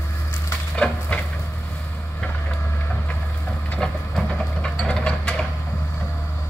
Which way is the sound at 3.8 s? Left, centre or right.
Centre.